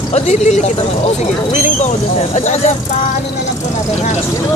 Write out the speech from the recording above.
O, di, titikitan po. O, sige. Willing po ako dun, sir. At saka, sir, Paano na lang po natin ha?